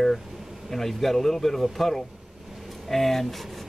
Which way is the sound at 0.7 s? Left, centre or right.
Centre.